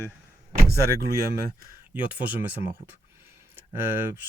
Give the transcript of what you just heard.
Zaregulujemy i otworzymy samochód.